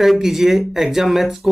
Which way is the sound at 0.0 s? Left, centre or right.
Centre.